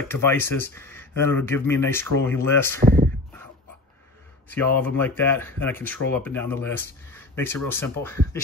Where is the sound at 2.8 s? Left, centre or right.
Right.